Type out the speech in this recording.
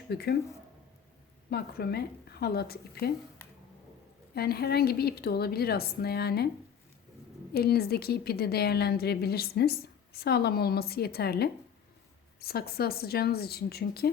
Büküm makrome halat ipi. Yani herhangi bir ip de olabilir aslında yani. Elinizdeki ipi de değerlendirebilirsiniz. Sağlam olması yeterli. Saksı asacağınız için çünkü.